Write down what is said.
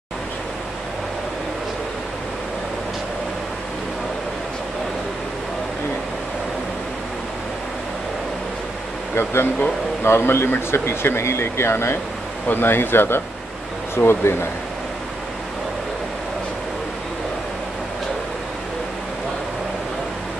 गर्दन को normal limit से पीछे नहीं लेके आना है और ना ही ज़्यादा जोर देना है।